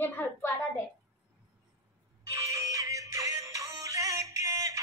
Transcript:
ভাল পোৱা এটা দে।